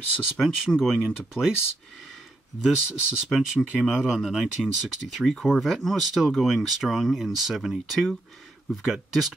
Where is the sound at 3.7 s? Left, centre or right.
Centre.